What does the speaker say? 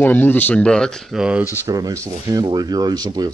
Want to move this thing back, it's just got a nice little handle right here. All you simply have